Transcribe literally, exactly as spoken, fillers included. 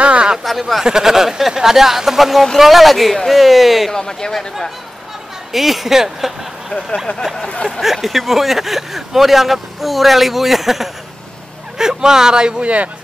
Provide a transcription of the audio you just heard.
Keringetan nih, Pak. Ada tempat ngobrolnya lagi. Iya. Eh. Kalau sama cewek nih, Pak. Iya. Ibunya mau dianggap purel ibunya. Marah ibunya.